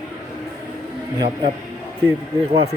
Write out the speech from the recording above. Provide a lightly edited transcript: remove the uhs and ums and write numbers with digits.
นี่ครับแอปที่เรียกว่า